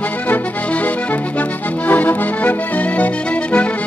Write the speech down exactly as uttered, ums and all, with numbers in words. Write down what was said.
(no speech)